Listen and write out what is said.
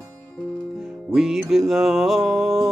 We belong.